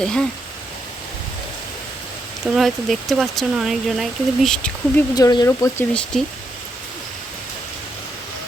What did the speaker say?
হ্যাঁ, তোমরা হয়তো দেখতে পাচ্ছ না অনেকজনাই, কিন্তু বৃষ্টি খুবই জোরে জোরে পড়ছে বৃষ্টি।